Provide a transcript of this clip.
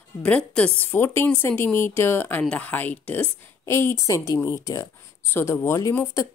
Breadth is 14 cm and the height is 8 cm. So the volume of the